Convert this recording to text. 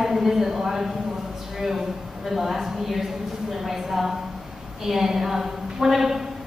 To visit a lot of people in this room over the last few years, in particular myself. And one of